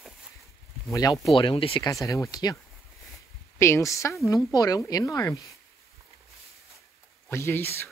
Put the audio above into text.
Vamos olhar o porão desse casarão aqui, ó. Pensa num porão enorme. Olha isso.